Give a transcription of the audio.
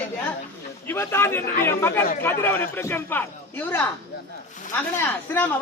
இவன் தான் என்னுடைய மகன் கதிரவன். எப்படி இருக்கான் பார். இவரா மகனே? சினிமா.